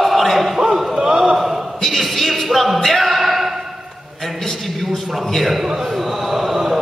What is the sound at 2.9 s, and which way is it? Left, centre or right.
Music, centre.